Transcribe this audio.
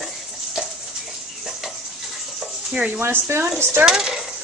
Here, you want a spoon to stir?